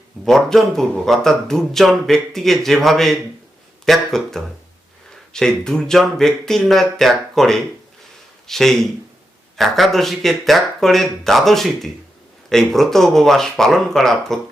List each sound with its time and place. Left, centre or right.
0.3 s speech: centre